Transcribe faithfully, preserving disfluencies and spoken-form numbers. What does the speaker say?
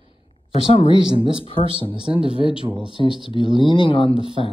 For some reason, this person, this individual, seems to be leaning on the fence.